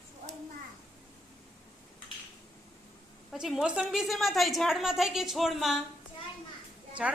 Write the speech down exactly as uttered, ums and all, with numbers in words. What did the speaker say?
પછી મોસંબી શેમાં થાય? ઝાડમાં થાય કે છોડમાં? ઝાડ.